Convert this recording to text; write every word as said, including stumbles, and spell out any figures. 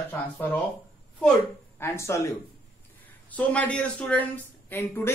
Transfer of food and solute. So my dear students, in today's